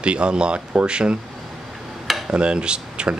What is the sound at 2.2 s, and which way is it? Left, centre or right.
Speech, right.